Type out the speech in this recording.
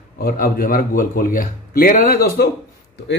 और अब जो हमारा गूगल खोल गया। क्लियर है ना दोस्तों? तो।